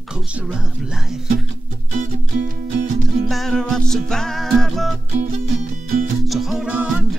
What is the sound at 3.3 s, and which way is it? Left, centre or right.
Music, centre.